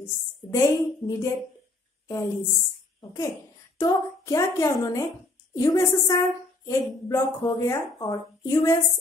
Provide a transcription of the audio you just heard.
They needed allies. Okay, तो क्या किया उन्होंने, यूएसएसआर एक ब्लॉक हो गया और यूएस।